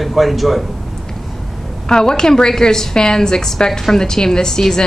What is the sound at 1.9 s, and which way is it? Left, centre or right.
A woman's voice, centre.